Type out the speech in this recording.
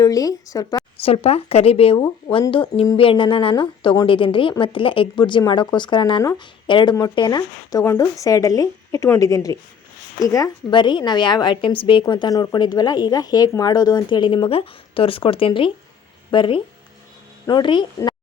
ಈರುಳ್ಳಿ, ಸ್ವಲ್ಪ ಸ್ವಲ್ಪ ಕರಿಬೇವು, ಒಂದು ನಿಂಬೆಹಣ್ಣನ್ನು ನಾನು ತೊಗೊಂಡಿದ್ದೀನಿ ರೀ. ಮತ್ತಿಲ್ಲ ಎಗ್ ಬುರ್ಜಿ ಮಾಡೋಕ್ಕೋಸ್ಕರ ನಾನು 2 ಮೊಟ್ಟೆನ ತೊಗೊಂಡು ಸೈಡಲ್ಲಿ ಇಟ್ಕೊಂಡಿದ್ದೀನಿ ರೀ. ಈಗ ಬರ್ರಿ, ನಾವು ಯಾವ ಐಟಮ್ಸ್ ಬೇಕು ಅಂತ ನೋಡ್ಕೊಂಡಿದ್ವಲ್ಲ, ಈಗ ಹೇಗೆ ಮಾಡೋದು ಅಂತೇಳಿ ನಿಮಗೆ ತೋರಿಸ್ಕೊಡ್ತೀನಿ ರೀ. ಬರ್ರಿ ನೋಡಿರಿ.